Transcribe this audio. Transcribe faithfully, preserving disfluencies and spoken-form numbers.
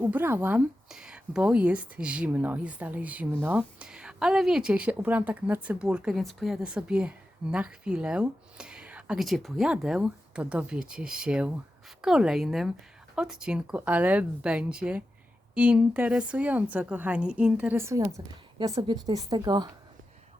Ubrałam, bo jest zimno, jest dalej zimno, ale wiecie, się ubrałam tak na cebulkę, więc pojadę sobie na chwilę. A gdzie pojadę, to dowiecie się w kolejnym odcinku, ale będzie interesująco, kochani, interesująco. Ja sobie tutaj z tego